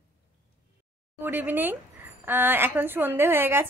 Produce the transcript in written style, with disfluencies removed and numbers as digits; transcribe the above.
Good evening, এখন সন্ধে হয়ে গেছে।